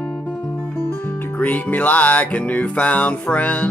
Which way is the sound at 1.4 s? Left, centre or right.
Left.